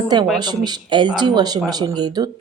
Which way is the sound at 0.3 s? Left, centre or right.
Centre.